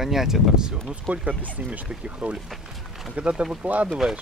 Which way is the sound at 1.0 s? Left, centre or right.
Right.